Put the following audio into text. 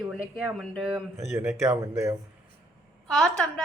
อยู่ในแก้วเหมือนเดิม อยู่ในแก้วเหมือนเดิม อ๋อจำได้